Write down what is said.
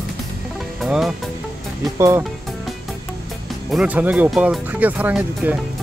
이뻐. 오늘 저녁에 오빠가 크게 사랑해줄게.